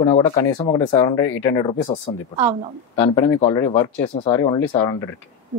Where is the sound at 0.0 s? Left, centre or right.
Centre.